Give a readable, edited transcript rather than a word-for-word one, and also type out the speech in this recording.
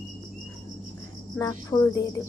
নাকফুল দিয়ে দিব।